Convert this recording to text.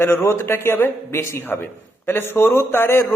তাহলে রোধটা কি হবে? বেশি হবে। তাহলে সরু তারের।